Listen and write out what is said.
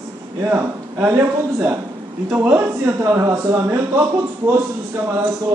Não, ali é o ponto zero. Então, antes de entrar no relacionamento, olha quantos posts os camaradas colocaram.